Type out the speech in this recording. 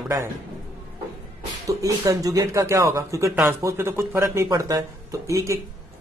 है, तो ए कंजुगेट का क्या होगा, क्योंकि ट्रांसपोज पे तो कुछ फर्क नहीं पड़ता है, तो ए के।